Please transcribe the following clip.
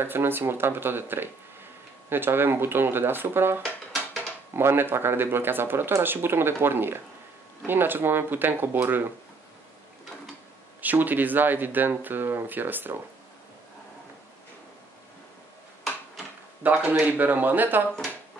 Acționăm simultan pe toate trei. Deci avem butonul de deasupra, maneta care deblochează apărătoarea și butonul de pornire. În acest moment putem coborî și utiliza, evident, fierăstrău. Dacă nu eliberăm maneta,